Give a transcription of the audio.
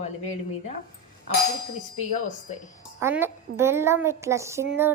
వేడి మీద, అప్పుడు క్రిస్పీగా వస్తాయి. అన్న బెల్లం ఇట్లా చిన్న.